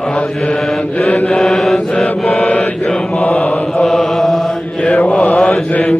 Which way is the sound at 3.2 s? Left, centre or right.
Left.